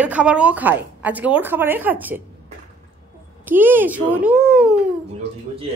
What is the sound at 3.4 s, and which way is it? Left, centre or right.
A woman's voice, centre.